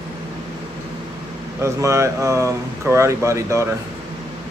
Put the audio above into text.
That's my karate body daughter.